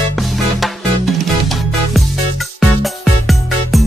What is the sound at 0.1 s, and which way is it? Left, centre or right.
Music, centre.